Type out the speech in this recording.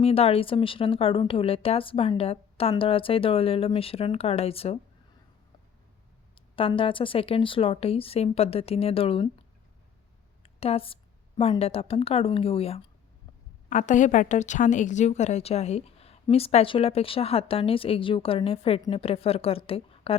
मी डाळीचं मिश्रण काढून ठेवलं आहे, त्याच भांड्यात तांदळाचंही दळलेलं मिश्रण काढायचं. तांदळाचा सेकंड स्लॉटही सेम पद्धतीने दळून त्याच भांड्यात आपण काढून घेऊया. आता हे बॅटर छान एकजीव करायचे आहे. मी स्पॅच्युलापेक्षा हातानेच एकजीव करणे, फेटणे प्रेफर करते, कारण.